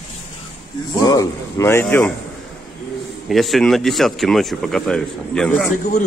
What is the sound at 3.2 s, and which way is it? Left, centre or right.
Speech, centre.